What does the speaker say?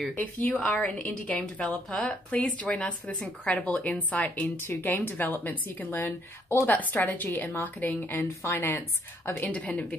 If you are an indie game developer, please join us for this incredible insight into game development so you can learn all about strategy and marketing and finance of independent video.